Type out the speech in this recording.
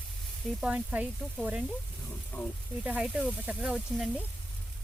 3.5 to 4 అండి. అవును. వీటి హైట్ చక్కగా వచ్చిందండి.